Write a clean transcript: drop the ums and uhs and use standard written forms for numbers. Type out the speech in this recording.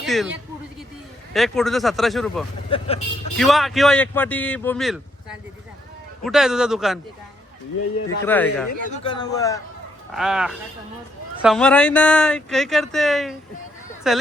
एक पुरुष किती? एक कोटीचं 1700 रुपये किंवा एक पाटी बोंबील. कुठं आहे तुझं दुकान? इकडं आहे का? समोर आहे ना. काय करते? चल.